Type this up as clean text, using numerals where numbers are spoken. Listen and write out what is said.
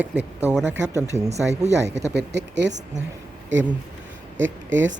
เด็กโตนะครับ จนถึงไซส์ผู้ใหญ่ก็จะเป็น XS นะ M XS.